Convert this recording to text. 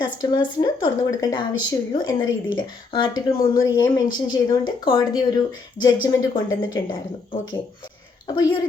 കസ്റ്റമേഴ്സിന് തുറന്നു കൊടുക്കേണ്ട ആവശ്യമുള്ളൂ എന്ന രീതിയിൽ article 300A mention ചെയ്തുകൊണ്ട് കോടതി ഒരു ജഡ്ജ്മെൻറ്റ് കൊണ്ടുവന്നിട്ടുണ്ടായിരുന്നു. ഓക്കെ, അപ്പോൾ ഈ ഒരു